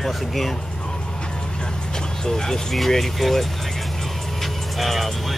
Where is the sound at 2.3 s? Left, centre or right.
Centre.